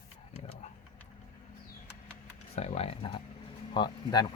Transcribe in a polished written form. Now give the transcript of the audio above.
นี่เรา ใส่ไว้นะครับ เพราะด้าน